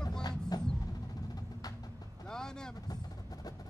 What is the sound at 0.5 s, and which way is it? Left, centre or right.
Music, left.